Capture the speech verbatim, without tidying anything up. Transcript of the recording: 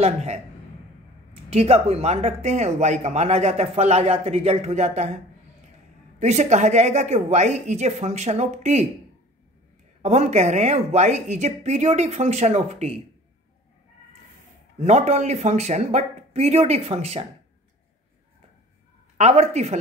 है। टी का कोई मान रखते हैं, y का मान आ जाता है, फल आ जाता है, रिजल्ट हो जाता है। तो इसे कहा जाएगा कि y is a function of t। अब हम कह रहे हैं y is a periodic function of t, not only function but periodic function, आवर्ती फलन।